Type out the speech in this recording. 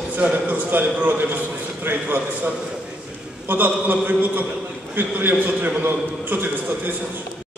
Соціальне використання природних ресурсів 3,2. Податку на прибуток підприємств отримано 400 тисяч.